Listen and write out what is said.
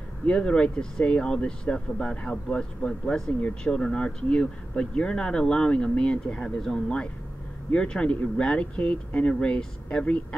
You have the right to say all this stuff about how blessing your children are to you, but you're not allowing a man to have his own life. You're trying to eradicate and erase every